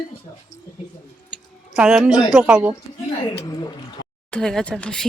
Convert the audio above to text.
তাহলে আমি দুটো খাবো। হয়ে গেছে।